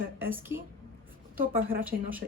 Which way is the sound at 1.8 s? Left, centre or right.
Centre.